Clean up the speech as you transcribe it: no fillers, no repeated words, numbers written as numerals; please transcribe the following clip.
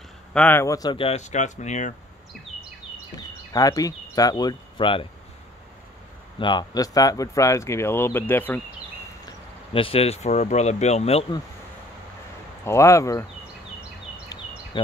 Alright, what's up guys? Scotsman here. Happy Fatwood Friday. Now, this Fatwood Friday is going to be a little bit different. This is for our brother Bill Milton. However,